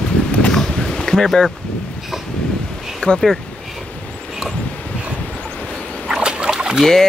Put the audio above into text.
Come here, bear. Come up here. Yeah.